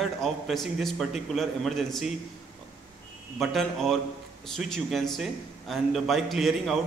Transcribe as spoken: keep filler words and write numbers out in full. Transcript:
Of pressing this particular emergency button or switch, you can say, and by clearing out.